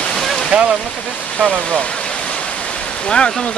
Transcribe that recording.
Callum, look at this colour rock. Wow, it's almost